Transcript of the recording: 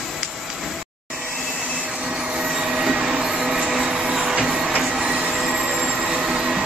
(no speech)